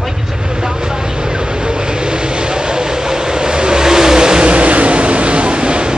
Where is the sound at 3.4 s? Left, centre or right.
Right.